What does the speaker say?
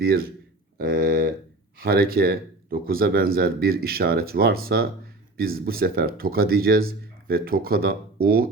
bir hareke, 9'a benzer bir işaret varsa biz bu sefer toka diyeceğiz ve toka da O.